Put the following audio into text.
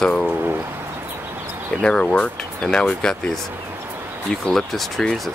So it never worked, and now we've got these eucalyptus trees that